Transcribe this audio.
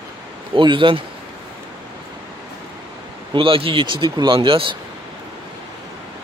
O yüzden buradaki geçidi kullanacağız.